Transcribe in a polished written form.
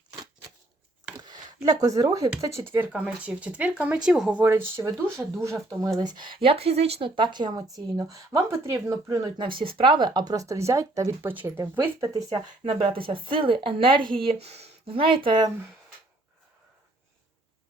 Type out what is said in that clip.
Для козирогів це четвірка мечів. Четвірка мечів говорить, що ви дуже-дуже втомились, як фізично, так і емоційно. Вам потрібно плюнути на всі справи, а просто взяти та відпочити, виспатися, набратися сили, енергії. Знаєте,